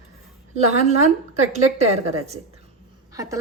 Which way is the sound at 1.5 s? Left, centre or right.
Right.